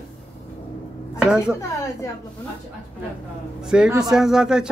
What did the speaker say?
Sen Açayım mı daha Raziye abla bunu? Aç aç biraz daha. Sevgi sen zaten.